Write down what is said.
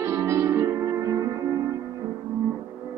(no speech)